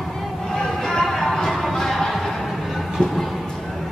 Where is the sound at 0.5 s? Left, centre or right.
Centre.